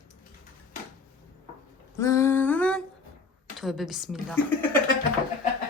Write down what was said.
Nı. Tövbe bismillah.